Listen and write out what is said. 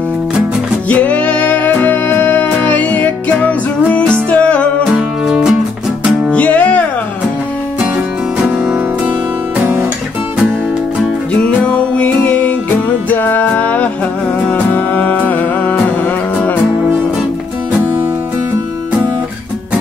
Yeah, here comes the rooster. Yeah. You know we ain't gonna die.